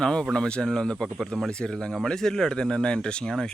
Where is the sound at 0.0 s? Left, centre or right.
Centre.